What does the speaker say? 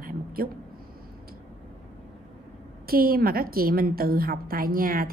Lại một chút. Khi mà các chị mình tự học tại nhà.